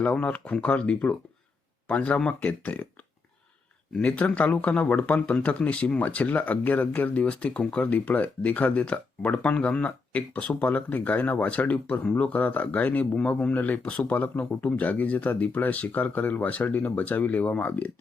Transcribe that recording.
ફેલાવનાર ખૂંખાર દીપડો પાંજરામાં કેદ થયો હતો. નેત્રંગ તાલુકાના વડપાન પંથકની સીમમાં છેલ્લા 11 11 દિવસથી ખૂંખાર દીપડાએ દેખા દેતા વડપાન ગામના એક પશુપાલકની ગાયના વાછરડી ઉપર હુમલો કરાતા ગાયની બૂમાબૂમને લઈ પશુપાલકનું કુટુંબ જાગી જતા દીપડાએ શિકાર કરેલ વાછરડીને બચાવી લેવામાં આવી હતી.